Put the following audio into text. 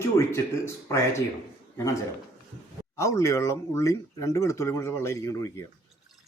ഒഴിച്ചിട്ട് സ്പ്രേ ചെയ്യണം. ഞാൻ കാണിച്ചു തരാം. ആ ഉള്ളി വെള്ളം, ഉള്ളിയും രണ്ട് വെളുത്തുള്ളിയും കൂടി വെള്ളം ഇരിക്കുന്നുണ്ട് ഒഴിക്കുക.